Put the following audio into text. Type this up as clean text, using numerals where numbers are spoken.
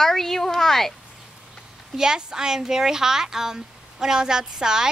Are you hot? Yes, I am very hot. When I was outside,